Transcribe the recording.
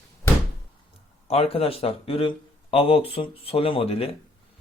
Arkadaşlar, ürün Avox'un Sole modeli.